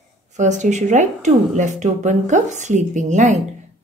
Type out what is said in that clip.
First you should write 2, left open curve, sleeping line.